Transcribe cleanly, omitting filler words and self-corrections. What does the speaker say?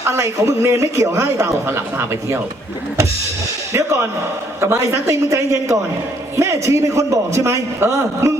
อะไรของมึงเนนไม่เกี่ยวให้เต่า เขาหลังพาไปเที่ยว เดี๋ยวก่อน ทำไม ไอ้สันติมึงใจเย็นก่อน แม่ชีเป็นคนบอกใช่ไหม เออ มึง